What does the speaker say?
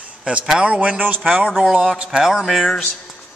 Has power windows, power door locks, power mirrors.